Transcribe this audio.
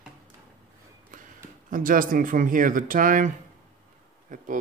Adjusting from here the time.